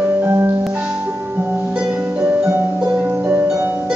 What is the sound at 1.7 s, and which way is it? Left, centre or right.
Harp, centre.